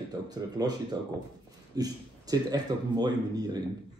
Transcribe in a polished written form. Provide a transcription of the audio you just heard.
Het ook terug, los je het ook op. Dus het zit echt op een mooie manier in.